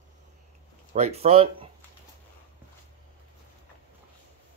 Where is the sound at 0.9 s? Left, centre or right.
Right.